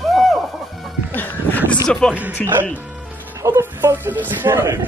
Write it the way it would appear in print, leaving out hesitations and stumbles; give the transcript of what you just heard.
This is a fucking TV. How the fuck did this survive?